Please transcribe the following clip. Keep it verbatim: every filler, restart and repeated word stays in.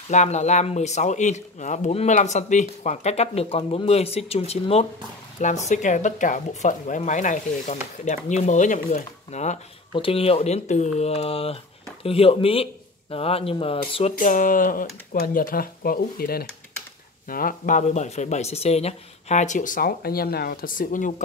Lam là lam mười sáu inch, đó, bốn mươi lăm xăng ti mét, khoảng cách cắt được còn bốn mươi, xích chung chín mươi mốt. Lam xích hay tất cả bộ phận của em máy này thì còn đẹp như mới nha mọi người. Đó, một thương hiệu đến từ uh, thương hiệu Mỹ. Đó, nhưng mà suốt uh, qua Nhật ha, qua Úc thì đây này. Đó, ba mươi bảy phẩy bảy xê xê nhé, hai triệu sáu. Anh em nào thật sự có nhu cầu.